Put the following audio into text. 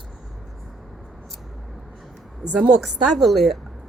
Замок ставили.